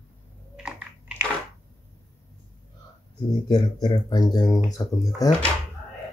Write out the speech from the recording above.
Ini kira-kira panjang 1 meter.